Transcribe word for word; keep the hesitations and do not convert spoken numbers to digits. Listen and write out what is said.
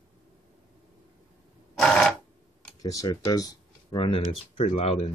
Okay, so it does run and it's pretty loud and